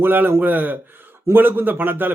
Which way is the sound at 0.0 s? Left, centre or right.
Right.